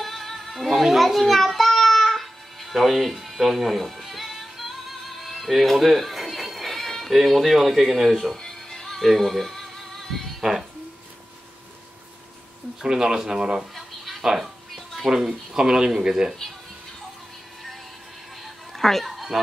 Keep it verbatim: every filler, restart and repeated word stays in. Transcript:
ありがとう。誰に、誰にありがとうって。英語で、英語で言わなきゃいけないでしょ。英語で。はい。それ鳴らしながら、はい。これカメラに向けて。はい。